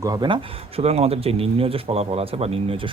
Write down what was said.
হবে না। সুতরাং আমাদের যে নির্ণয় যে ফলাফল আছে বা নির্ণয় যে